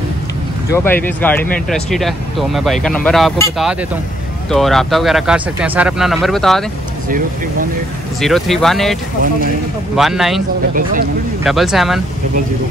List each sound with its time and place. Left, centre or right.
0.7 s speech: centre
8.2 s speech: centre
9.9 s speech: centre
10.7 s speech: right
11.4 s speech: centre